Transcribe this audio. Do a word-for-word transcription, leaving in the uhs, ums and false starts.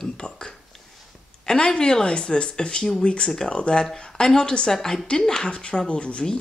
Book. And I realized this a few weeks ago, that I noticed that I didn't have trouble reading.